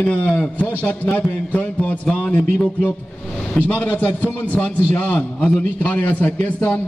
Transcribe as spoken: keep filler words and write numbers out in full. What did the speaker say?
Eine Vorstadtkneipe in Köln-Porz-Wahn, im Bibo Club. Ich mache das seit fünfundzwanzig Jahren, also nicht gerade erst seit gestern.